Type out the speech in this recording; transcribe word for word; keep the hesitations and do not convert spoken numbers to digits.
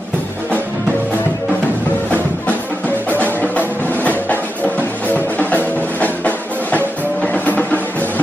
(no speech)